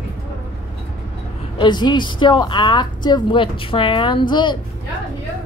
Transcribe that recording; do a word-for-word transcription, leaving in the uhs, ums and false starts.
Is he still active with transit? Yeah, he is.